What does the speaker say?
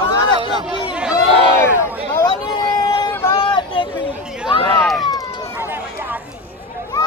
Bhavani.